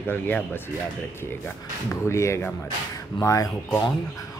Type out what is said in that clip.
निकल गया, बस याद रखिएगा, भूलिएगा मत। मैं हूँ कौन?